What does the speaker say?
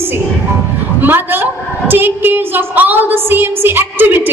Mother take care of all the CMC activities.